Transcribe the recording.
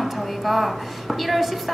저희가 1월